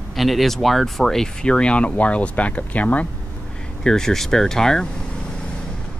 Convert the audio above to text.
And it is wired for a Furrion wireless backup camera. Here's your spare tire.